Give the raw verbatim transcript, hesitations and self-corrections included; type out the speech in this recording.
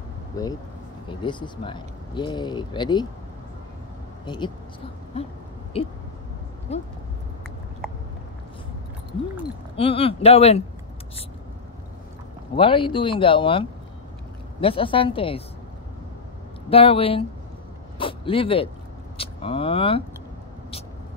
Wait. Okay, this is mine. Yay. Ready? Okay, eat. Let's go. Huh? Eat. Go. Mm. Mm-mm. Darwin. Why are you doing that one? That's Asante's. Darwin. Leave it. Uh.